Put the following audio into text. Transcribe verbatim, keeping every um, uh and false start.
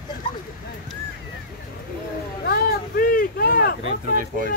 Nie ma gry w drugiej połowie.